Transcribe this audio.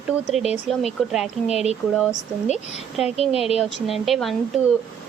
2-3 డేస్లో మీకు tracking ID కూడా వస్తుంది. ట్రాకింగ్ ఐడి వచ్చిందంటే 1 to